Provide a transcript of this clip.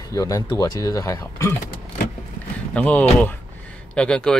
有难度啊，其实是还好。然后要跟各位。